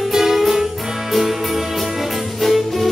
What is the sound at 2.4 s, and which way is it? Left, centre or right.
Music, centre.